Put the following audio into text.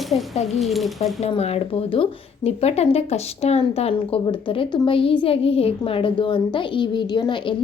ಪರ್ಫೆಕ್ಟಾಗಿ ಈ ನಿಪ್ಪಟ್ಟನ್ನ ಮಾಡ್ಬೋದು. ನಿಪ್ಪಟ್ಟು ಅಂದರೆ ಕಷ್ಟ ಅಂತ ಅಂದ್ಕೊಬಿಡ್ತಾರೆ. ತುಂಬ ಈಸಿಯಾಗಿ ಹೇಗೆ ಮಾಡೋದು ಅಂತ ಈ ವಿಡಿಯೋನ.